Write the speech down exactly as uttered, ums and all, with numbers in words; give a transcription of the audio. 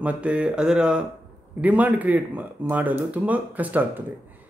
ಮತ್ತು ಅದರ demand create ಮಾಡಲು ತುಂಬ ಕಷ್ಟ ಆಗ್ತದೆ.